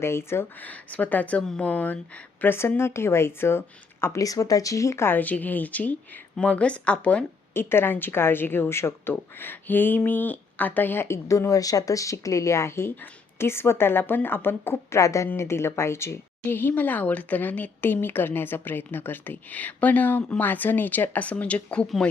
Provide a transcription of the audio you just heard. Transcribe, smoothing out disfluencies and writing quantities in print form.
द्यायचं, स्वतःचं मन प्रसन्न ठेवायचं, आपली स्वतःचीही काळजी घ्यायची, मगच आपण इतरांची काळजी घेऊ शकतो. हेही मी आता ह्या 1-2 वर्षातच शिकलेले आहे की स्वतःला पण आपण खूप प्राधान्य दिलं पाहिजे. जेही मला आवडतं ना ते मी करण्याचा प्रयत्न करते. पण माझं नेचर असं म्हणजे खूप.